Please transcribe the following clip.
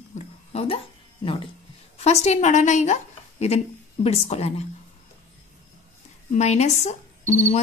ಹೌದಾ? ನೋಡಿ, ಫಸ್ಟ್ ಏನು ಮಾಡೋಣ, ಈಗ ಇದನ್ನು ಬಿಡಿಸ್ಕೊಳ್ಳೋಣ. ಮೈನಸ್ 30.